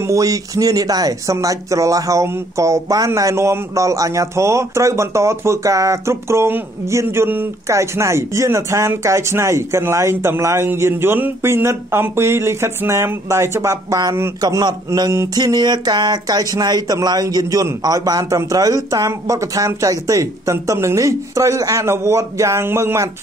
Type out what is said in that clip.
មួយគ្នានេះដែរ សម្ដេចក្រឡាហោមក៏បានណែនាំដល់អាជ្ញាធរត្រូវបន្តធ្វើការគ្រប់គ្រងយានយន្តកែច្នៃ យានដ្ឋានកែច្នៃ កន្លែងតម្លើងយានយន្ត ពិនិត្យអំពីលិខិតស្នាមដែលច្បាប់បានកំណត់ និងធានាការកែច្នៃតម្លើងយានយន្តឲ្យបានត្រឹមត្រូវតាមបទដ្ឋានបច្ចេកទេស។ ទន្ទឹមនឹងនេះ ត្រូវអនុវត្តយ៉ាងម៉ឺងម៉ាត់។